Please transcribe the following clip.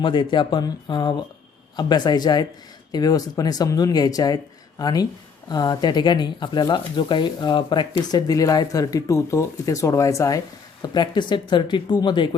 मध्ये ते आपण अभ्यासायचे आहेत, ते व्यवस्थितपणे समजून घ्यायचे आहेत आणि त्या ठिकाणी आपल्याला जो काही प्रॅक्टिस सेट दिलेला आहे 32, तो इथे सोडवायचा आहे. तर प्रॅक्टिस सेट 32मध्ये.